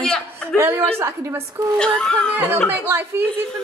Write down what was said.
Yeah. Earlier on, she's like, I can do my schoolwork on it. It'll make life easy for